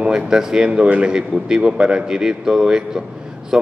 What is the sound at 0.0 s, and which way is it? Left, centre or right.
A man's voice, centre.